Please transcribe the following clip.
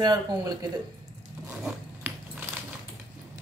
இருக்கும் உங்களுக்கு இது.